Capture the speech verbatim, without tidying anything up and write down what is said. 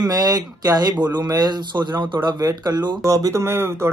मैं क्या ही बोलूँ, मैं सोच रहा हूँ थोड़ा वेट कर लूँ। तो अभी तो मैं थोड़ा।